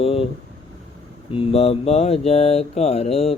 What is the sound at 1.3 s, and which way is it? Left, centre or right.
Mantra, left.